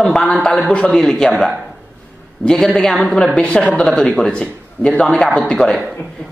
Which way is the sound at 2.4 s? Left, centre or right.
Centre.